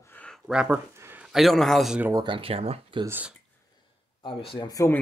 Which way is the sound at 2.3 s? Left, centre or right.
Right.